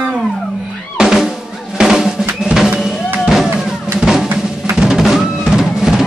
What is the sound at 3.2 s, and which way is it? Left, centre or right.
Music, centre.